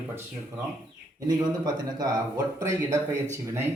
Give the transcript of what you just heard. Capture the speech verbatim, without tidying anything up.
படிச்சுட்டு இருக்கிறோம். இன்றைக்கி வந்து பார்த்தீங்கன்னாக்கா ஒற்றை இடப்பெயர்ச்சி வினை.